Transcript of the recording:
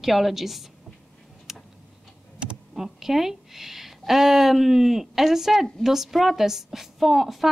Archaeologists. Okay. As I said, those protests found